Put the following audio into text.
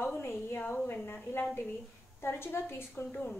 ఆవు నెయ్యి, ఆవు వెన్న ఇలాంటివి తరచుగా తీసుకుంటూ.